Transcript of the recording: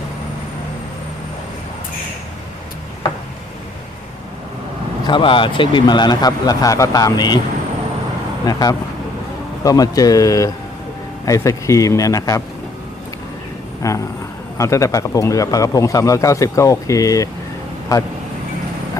ครับเช็คบิลมาแล้วนะครับ ราคาก็ตามนี้ นะครับ ก็มาเจอ ไอศครีมเนี่ยนะครับ เอาตั้งแต่ปลากระพงเรือปลากระพง390ก็โอเค ผัด